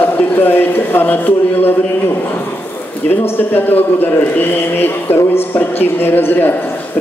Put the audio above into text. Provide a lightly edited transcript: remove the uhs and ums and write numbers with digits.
Отдыхает Анатолий Лавренюк. 95-го года рождения, имеет второй спортивный разряд.